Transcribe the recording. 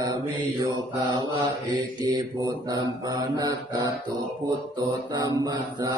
Viyo bhava ekībhūtaṃ panatthato buddho dhammassā